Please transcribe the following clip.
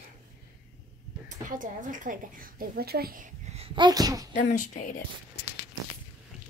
How do I look like that? Wait, which way? Okay. Demonstrate it.